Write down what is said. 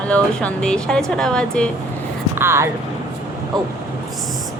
হলো সন্ধে 6:30 বাজে। আর ও।